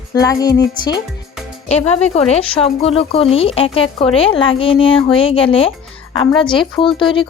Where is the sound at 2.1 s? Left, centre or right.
Left.